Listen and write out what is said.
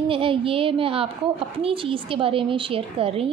ये मैं आपको अपनी चीज़ के बारे में शेयर कर रही हूँ।